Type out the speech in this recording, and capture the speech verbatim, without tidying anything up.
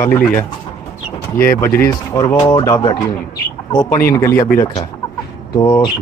खाली ली है ये बजरीज और वो डब बैठी हुई है, ओपन ही इनके लिए अभी रखा है। तो।